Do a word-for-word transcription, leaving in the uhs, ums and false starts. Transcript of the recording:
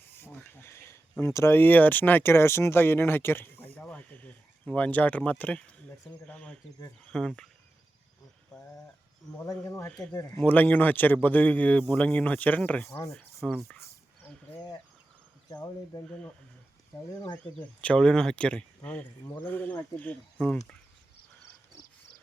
ನಂತರ ಈ ಅರ್ಶಿನ ಹಾಕ್ಯಾರ, ಅರ್ಶಿನದಾಗ ಏನೇನು ಹಾಕ್ಯಾರಿ? ಗೊಂಜಾಳ ಹಾಕಿದ್ದೀವಿ ರೀ. ಗೊಂಜಾಳ ರೀ, ಮತ್ತು ರೀ? ಮೆಣಸಿನ ಗಿಡನೂ ಹಾಕಿದ್ದೀವಿ ರೀ. ಹ್ಞೂ. ಮತ್ತು ಮೂಲಂಗಿನೂ ಹಾಕಿದ್ದೀವಿ ರೀ. ಮೂಲಂಗಿನೂ ಹಚ್ಚಾರಿ, ಬದುವಿಗೆ ಮೂಲಂಗಿನೂ ಹಚ್ಚಾರೇನು ರೀ? ಹ್ಞೂ ರೀ. ಹ್ಞೂ. ಅಂದರೆ ಚವಳಿ ಬೆಂಡಿನೂ ಚವಳಿನೂ ಹಾಕಿದ್ದೀವಿ ರೀ. ಚವಳಿನೂ ಹಾಕ್ಯಾರಿ. ಹ್ಞೂ ರೀ, ಮೂಲಂಗಿನೂ ಹಾಕಿದ್ದೀವಿ ರೀ. ಹ್ಞೂ.